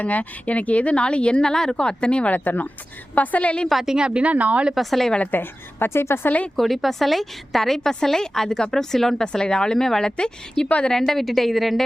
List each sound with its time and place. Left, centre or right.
0.0 s speech: left
2.4 s speech: left
3.2 s speech: left
3.7 s a woman's voice: centre
3.9 s speech: centre
4.7 s a woman's voice: centre
5.3 s a woman's voice: left
6.6 s a woman's voice: centre; by 10.9 s left
10.9 s a woman's voice: centre